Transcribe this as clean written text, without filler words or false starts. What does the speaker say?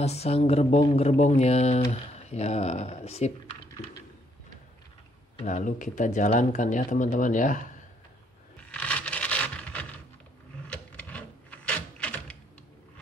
Pasang gerbong-gerbongnya ya, sip. Lalu kita jalankan ya teman-teman ya.